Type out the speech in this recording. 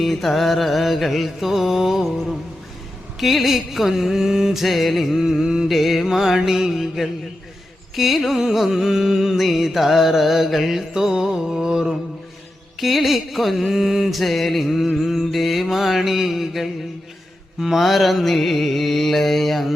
തറകൾ തോറും കിളിക്കൊഞ്ചലിന്റെ മണികൾ കിലുങ്ങുന്നി തറകൾ തോറും കിളിക്കൊഞ്ചലിന്റെ മണികൾ മറന്നില്ല.